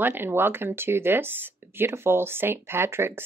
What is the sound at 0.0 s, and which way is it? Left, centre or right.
Speech, right.